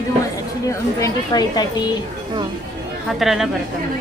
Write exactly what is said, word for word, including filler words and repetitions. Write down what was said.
ಇದು ಆ್ಯಕ್ಚುಲಿ ಒಂದು twenty five thirty ಆ ಥರ ಎಲ್ಲ ಬರುತ್ತೆ.